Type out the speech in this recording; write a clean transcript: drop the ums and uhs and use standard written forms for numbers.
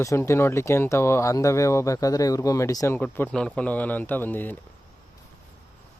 ಶುಂಠಿ ನೋಡಲಿಕ್ಕೆ ಅಂತ ಅಂದವೇ ಹೋಗ್ಬೇಕಾದ್ರೆ ಇವ್ರಿಗೂ ಮೆಡಿಸನ್ ಕೊಟ್ಬಿಟ್ಟು ನೋಡ್ಕೊಂಡು ಹೋಗೋಣ ಅಂತ ಬಂದಿದ್ದೀನಿ.